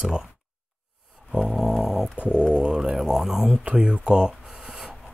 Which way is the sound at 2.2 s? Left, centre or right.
Right.